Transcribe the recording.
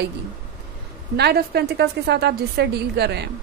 Knight of pentacles के साथ आप जिससे डील कर रहे हैं।